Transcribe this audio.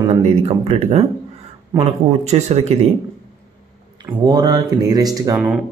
ఉందండి. ఇది కంప్లీట్గా మనకు వచ్చేసరికి ఇది ఓఆర్ఆర్కి నియరెస్ట్ గాను.